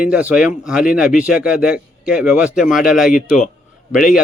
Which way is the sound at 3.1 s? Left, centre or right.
Left.